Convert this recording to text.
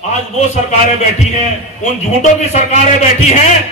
आज वो सरकारें बैठी हैं, उन झूठों की सरकारें बैठी हैं।